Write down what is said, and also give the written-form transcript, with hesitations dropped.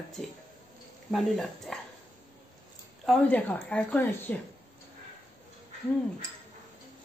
ভালোই লাগছে। ওই দেখো এখন এসছে।